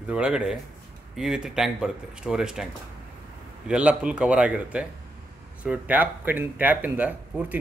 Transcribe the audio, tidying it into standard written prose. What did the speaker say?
ಇದ್ರೊಳಗಡೆ ಈ ರೀತಿ ಟ್ಯಾಂಕ್ ಬರುತ್ತೆ, ಸ್ಟೋರೇಜ್ ಟ್ಯಾಂಕ್. ಇದೆಲ್ಲ ಫುಲ್ ಕವರ್ ಆಗಿರುತ್ತೆ. ಸೊ ಟ್ಯಾಪಿಂದ ಪೂರ್ತಿ.